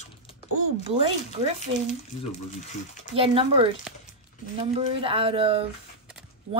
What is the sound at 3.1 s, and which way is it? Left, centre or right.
A woman's voice, centre.